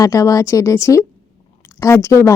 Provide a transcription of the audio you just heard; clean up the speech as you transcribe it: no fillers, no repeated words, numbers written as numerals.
বাটা মাছ এনেছি আজকের।